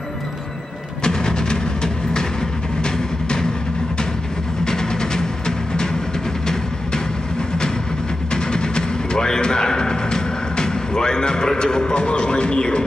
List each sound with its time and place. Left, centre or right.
1.0 s music: left
4.6 s music: left
8.3 s music: left